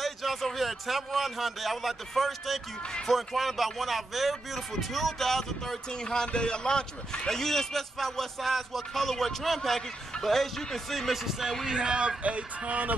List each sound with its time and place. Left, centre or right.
0.0 s a man's voice: centre
11.6 s a man's voice: centre